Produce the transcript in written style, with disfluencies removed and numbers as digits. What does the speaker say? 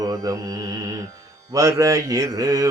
வர இரு.